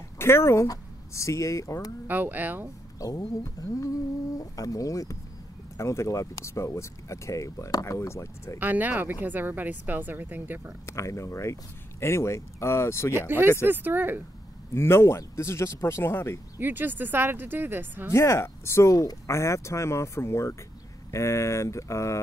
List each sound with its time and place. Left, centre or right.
0.2 s speech: left
2.0 s speech: right
3.0 s speech: left
8.5 s speech: right
10.9 s speech: left
13.7 s speech: right
14.7 s speech: left
16.5 s speech: right
18.1 s speech: left